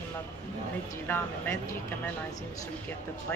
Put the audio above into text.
ما بندي دعم مادي كمان عايزين السلوكيات تتغير.